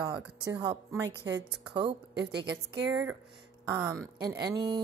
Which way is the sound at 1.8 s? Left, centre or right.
Right.